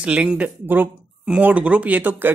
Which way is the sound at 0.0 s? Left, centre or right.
Centre.